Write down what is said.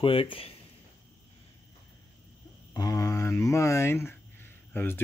Quick on mine, I was